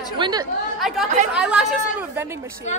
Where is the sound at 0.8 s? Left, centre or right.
Centre.